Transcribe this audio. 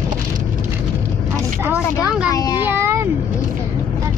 Awas dong, gantian.